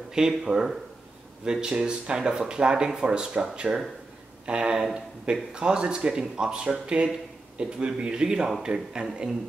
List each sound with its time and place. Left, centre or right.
0.2 s speech: centre